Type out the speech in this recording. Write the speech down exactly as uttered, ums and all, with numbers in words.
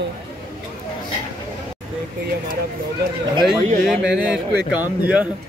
देखो ये हमारा ब्लॉगर भाई, ये मैंने इसको एक काम दिया।